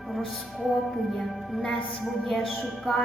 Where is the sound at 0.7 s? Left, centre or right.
Centre.